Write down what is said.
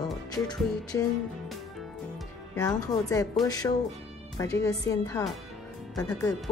织出一针，然后再拨收，把这个线套把它给拨。